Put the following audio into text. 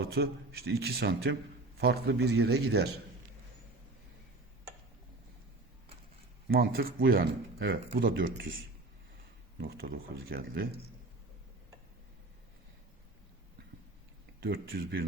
Artı işte 2 santim farklı bir yere gider. Mantık bu yani. Evet, bu da 400.9 geldi. 401.